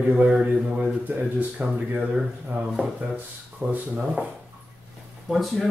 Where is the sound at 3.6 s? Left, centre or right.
Right.